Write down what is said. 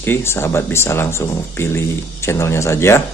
Oke, sahabat bisa langsung pilih channelnya saja.